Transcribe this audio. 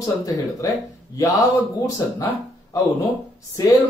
ಅಂತ ಹೇಳಿದ್ರೆ ಯಾವ ಗೂಡ್ಸ್ ಅನ್ನ ಅವನು ಸೇಲ್.